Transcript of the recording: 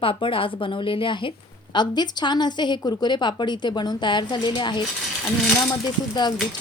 पापड आज बनवलेले आहेत. अगदीच छान असे हे कुरकुरे पापड इथे बनवून तयार झालेले आहेत आणि उन्हामध्ये सुद्धा अगदी.